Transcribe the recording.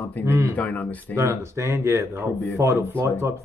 Something that you don't understand. Don't understand, yeah, the whole fight or flight type.